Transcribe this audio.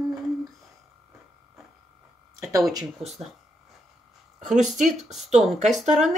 Это очень вкусно. Хрустит с тонкой стороны.